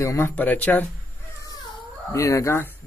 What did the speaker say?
Algo más para echar. Miren acá.